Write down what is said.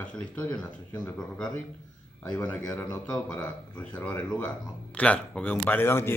Plaza de la Historia, en la estación del ferrocarril. Ahí van a quedar anotados para reservar el lugar, ¿no? Claro, porque un paredón.